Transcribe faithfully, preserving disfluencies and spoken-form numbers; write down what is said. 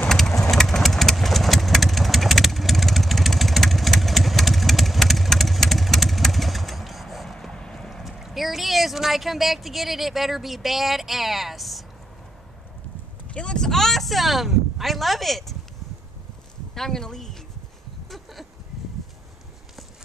Here it is. When I come back to get it, it better be badass. It looks awesome. I love it. Now I'm gonna leave.